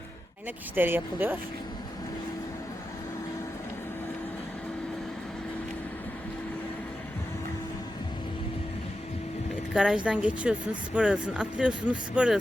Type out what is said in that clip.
Kaynak işleri yapılıyor. Evet, garajdan geçiyorsunuz, spor odasını atlıyorsunuz, spor odası.